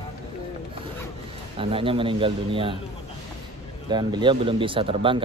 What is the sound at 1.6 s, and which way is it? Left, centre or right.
Speech, right.